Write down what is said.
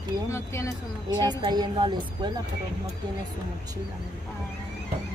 No tiene su mochila. Ella está yendo a la escuela, pero no tiene su mochila.